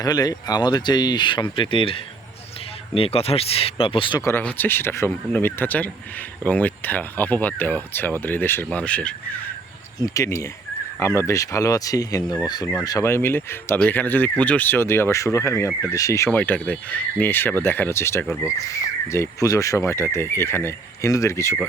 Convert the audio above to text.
তাহলে আমাদের যেই সম্প্রীতির নিয়ে কথা বা প্রশ্ন করা হচ্ছে সেটা সম্পূর্ণ মিথ্যাচার এবং মিথ্যা অপবাদ দেওয়া হচ্ছে আমাদের এই দেশের মানুষের কে নিয়ে। আমরা বেশ ভালো আছি, হিন্দু মুসলমান সবাই মিলে। তবে এখানে যদি পুজোর যদি আবার শুরু হয়, আমি আপনাদের সেই সময়টাতে নিয়ে এসে আবার দেখানোর চেষ্টা করব যে পুজোর সময়টাতে এখানে হিন্দুদের কিছু।